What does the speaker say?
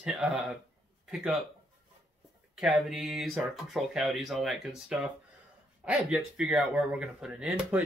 pickup cavities, our control cavities, all that good stuff. I have yet to figure out where we're going to put an input.